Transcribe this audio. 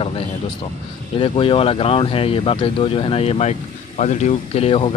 करने हैं दोस्तों। ये देखो ये वाला ग्राउंड है, ये बाकी दो जो है ना ये माइक पॉजिटिव के लिए होगा।